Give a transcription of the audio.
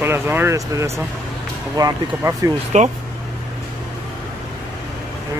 Colors and race there, so I go and pick up a few stuff.